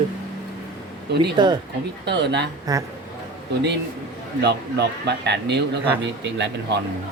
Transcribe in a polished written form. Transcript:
ตัวนี้ Victor ของวิกเตอร์นะ ฮะ ตัวนี้ดอก8 นิ้วแล้วก็มีเสียงแหลมเป็น horn.